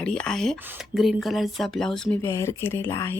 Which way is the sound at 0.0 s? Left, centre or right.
Centre.